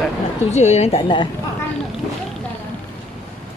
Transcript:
Nak tu je, yang lain tak nak.